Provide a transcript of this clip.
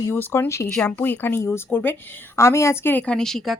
Use করেন সেই shampoo এখানে ইউজ করবেন। আমি আজকের এখানে শিকা।